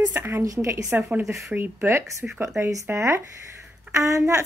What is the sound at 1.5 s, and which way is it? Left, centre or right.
Speech, right.